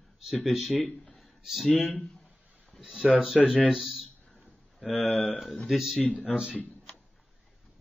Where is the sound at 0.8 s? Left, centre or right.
Left.